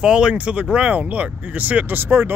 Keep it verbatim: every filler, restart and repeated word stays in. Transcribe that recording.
Falling to the ground. Look, you can see it dispersed.